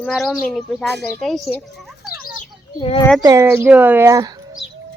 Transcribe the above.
મારા મમ્મીની પછી આગળ કઈ છે. અત્યારે જો હવે આ.